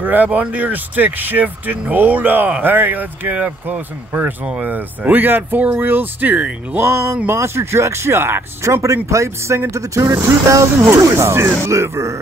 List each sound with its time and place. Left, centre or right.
0.0 s speech: right
6.8 s speech: right
8.8 s speech: right